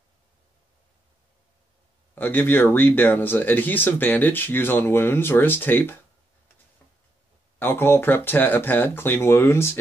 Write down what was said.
I'll give you a read down as an adhesive bandage, use on wounds or as tape. Alcohol prep pad, clean wounds.